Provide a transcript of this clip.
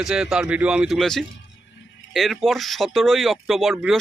তার ভিডিও আমি তুলেছি। এরপর 17ই অক্টোবর।